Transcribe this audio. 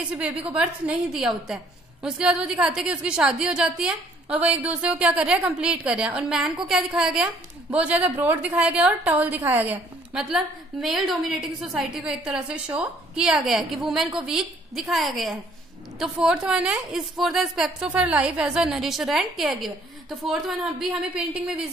किसी बेबी को बर्थ नहीं दिया होता है। उसके बाद वो दिखाते हैं कि उसकी शादी हो जाती है और वो एक दूसरे को क्या कर रहे हैं, कंप्लीट कर रहे हैं। और मैन को क्या दिखाया गया, बहुत ज्यादा ब्रॉड दिखाया गया और टॉल दिखाया गया, मतलब male dominating society को एक तरह से शो किया गया है कि वुमेन को वीक दिखाया गया है। तो फोर्थ वन है is for the aspects of her life as a nourisher and care giver. तो फोर्थ वन भी हमें पेंटिंग में।